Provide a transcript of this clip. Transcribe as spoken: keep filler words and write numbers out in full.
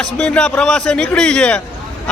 કાશ્મીરના પ્રવાસે નીકળી છે.